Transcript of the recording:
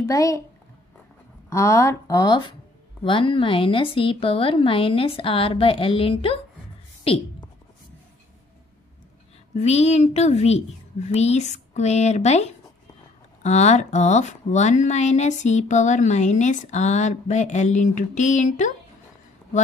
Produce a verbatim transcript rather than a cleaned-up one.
By R of one minus e power minus R by L into T. V into V, V square by R of one minus e power minus R by L into T into.